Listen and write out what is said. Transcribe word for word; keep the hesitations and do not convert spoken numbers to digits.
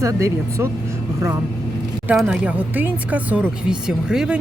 За дев'ятсот грам. Сметана яготинська сорок вісім гривень.